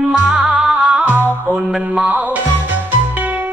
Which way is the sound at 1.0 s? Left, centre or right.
Right.